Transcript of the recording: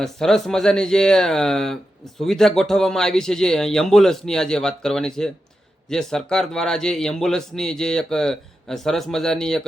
સરસ મજાની જે સુવિધા ગોઠવવામાં આવી છે, જે એમ્બ્યુલન્સની આજે વાત કરવાની છે. જે સરકાર દ્વારા જે એમ્બ્યુલન્સની જે એક સરસ મજાની એક.